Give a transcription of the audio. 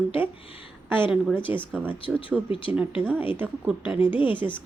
Iron కూడా చేసుకోవచ్చు. చూపించినట్టుగా అయితే ఒక కుట్టు అనేది వేసేసుకో.